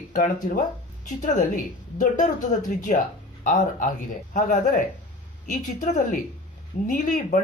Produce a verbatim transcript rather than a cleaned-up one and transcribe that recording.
ಕಾಣುತ್ತಿರುವ ಚಿತ್ರದಲ್ಲಿ ದೊಡ್ಡ ವೃತ್ತದ ತ್ರಿಜ್ಯ ಆರ್ ಆಗಿದೆ. ಹಾಗಾದರೆ ಈ ಚಿತ್ರದಲ್ಲಿ ನೀಲಿ ಬಣ್ಣ.